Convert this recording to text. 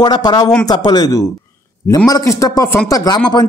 కూడా పరాభవం తప్పలేదు. నిమ్మల కిష్టప్ప సొంత గ్రామ